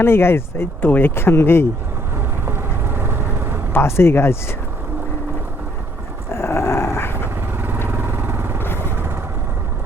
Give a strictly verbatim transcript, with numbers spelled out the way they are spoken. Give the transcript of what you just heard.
এখানেই গাইস, এই তো এখানেই পাশেই গাছ।